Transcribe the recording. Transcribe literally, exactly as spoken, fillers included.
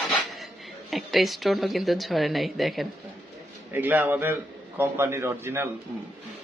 একটা স্টোনও কিন্তু ঝরে নাই, দেখেন। এগুলা আমাদের কোম্পানির অরিজিনাল।